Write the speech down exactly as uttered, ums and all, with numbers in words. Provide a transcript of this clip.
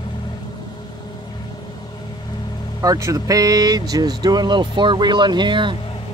Archer the Page is doing a little four-wheeling here.